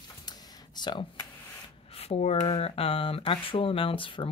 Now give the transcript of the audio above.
So for actual amounts for